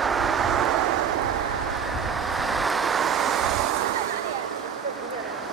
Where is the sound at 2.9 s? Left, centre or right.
Right.